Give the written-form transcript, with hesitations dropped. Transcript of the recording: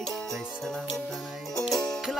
ናይ ሰላም ዳናይ።